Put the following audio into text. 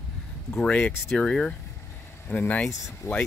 Gray exterior and a nice light